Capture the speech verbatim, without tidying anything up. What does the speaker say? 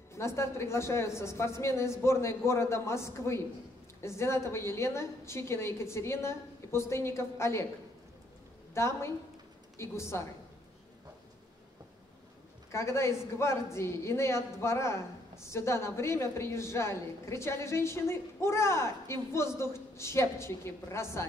На старт приглашаются спортсмены сборной города Москвы Зденатова Елена, Чикина Екатерина и Пустынников Олег. Дамы и гусары. Когда из гвардии, иные от двора сюда на время приезжали, кричали женщины «Ура!» и в воздух чепчики бросали.